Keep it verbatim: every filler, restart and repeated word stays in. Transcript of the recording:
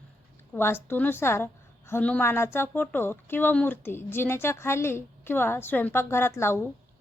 वास्तूनुसार हनुमानाचा photo किंवा मूर्ती जिन्याच्या खाली किंवा स्वयंपाकघरात लावू.